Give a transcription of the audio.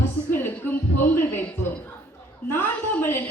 பசுக்களுக்கும் பொங்கல் வைப்போம். நான் தமிழன்.